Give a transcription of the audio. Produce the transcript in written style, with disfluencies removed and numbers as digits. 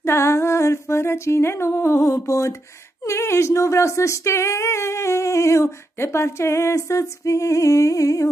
Dar fără cine nu pot, nici nu vreau să știu, departe să-ți fiu.